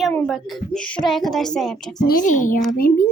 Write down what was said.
Ama bak şuraya kadar sen yapacaksın. Nereye ya? Ben